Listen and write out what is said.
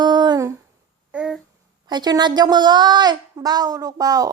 น ไผชื่อนัทยกมือเอ้ย เบ้าลูกเบ้า